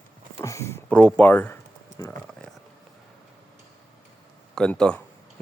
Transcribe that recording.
Propar. Ayan. Kanto.